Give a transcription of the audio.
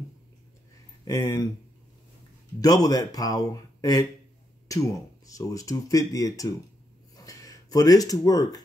and double that power at 2 ohms. So it's 250 at 2. For this to work,